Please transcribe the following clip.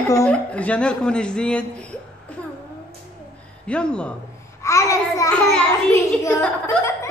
رجعنا لكم من جديد. يلا. أهلا وسهلا فيكم.